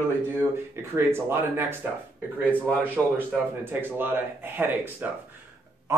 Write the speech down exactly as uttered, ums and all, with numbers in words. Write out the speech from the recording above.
Really do. It creates a lot of neck stuff. It creates a lot of shoulder stuff, and it takes a lot of headache stuff.